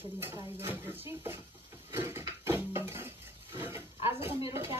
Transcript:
यसरी फ्राई गरेपछि आजको मेरो।